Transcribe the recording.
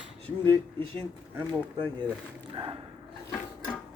Şimdi işin en boktan yeri.